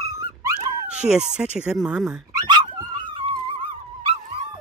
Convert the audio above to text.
She is such a good mama.